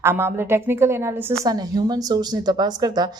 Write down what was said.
આ મામલે technical analysis અને હ્યુમન સોર્સની તપાસ કરતા.